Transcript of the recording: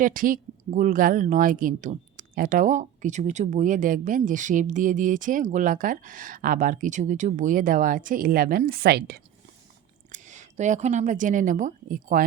ঠিক গোলগাল নয় কিন্তু, এটাও কিছু কিছু বইয়ে দেখবেন যে শেপ দিয়ে দিয়েছে গোলাকার, আবার কিছু কিছু বইয়ে দেওয়া আছে 11 সাইড। তো এখন আমরা জেনে নেব এই কয়েন।